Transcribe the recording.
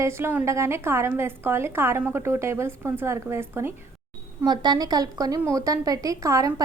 స్టేజ్లో ఉండగానే కారం వేసుకోవాలి. కారం ఒక 2 టేబుల్ స్పూన్స్ వరకు వేసుకొని మొత్తాన్ని కలుపుకొని మూతను పెట్టి కారం.